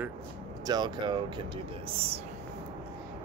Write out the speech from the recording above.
Delco can do this.